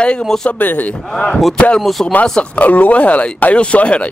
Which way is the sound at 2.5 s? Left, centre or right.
Left.